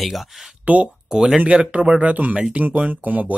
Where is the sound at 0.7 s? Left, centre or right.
Right.